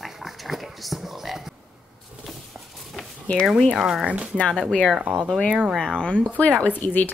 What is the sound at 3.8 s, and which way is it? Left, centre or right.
Speech, centre.